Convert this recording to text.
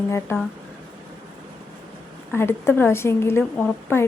കേട്ടോ. അടുത്ത പ്രാവശ്യമെങ്കിലും ഉറപ്പായിട്ടും.